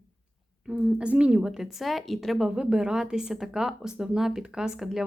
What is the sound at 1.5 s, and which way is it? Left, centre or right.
Speech, centre.